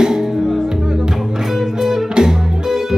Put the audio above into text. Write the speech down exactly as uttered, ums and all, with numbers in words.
(no speech)